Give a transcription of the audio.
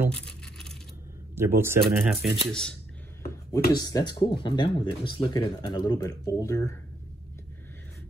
They're both 7.5 inches, which is, that's cool. I'm down with it. Let's look at it a little bit older.